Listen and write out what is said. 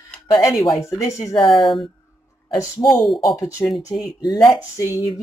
But anyway, so this is a small opportunity. Let's see if